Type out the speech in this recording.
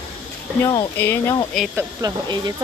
Nhau ế tập là ế.